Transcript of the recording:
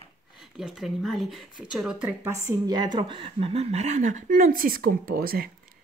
Gli altri animali fecero tre passi indietro, ma mamma rana non si scompose.